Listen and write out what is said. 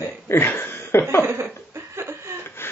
ね。